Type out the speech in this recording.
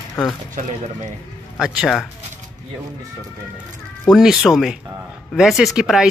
हाँ। अच्छा लेदर में। अच्छा। ये 1900 रुपये में। 1900 में। हाँ। वैसे इसकी प्राइस।